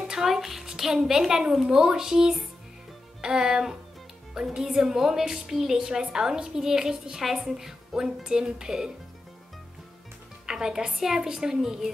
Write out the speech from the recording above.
Toy. Ich kenne, wenn da nur Mojis und diese Murmelspiele, ich weiß auch nicht, wie die richtig heißen, und Dimple. Aber das hier habe ich noch nie gesehen.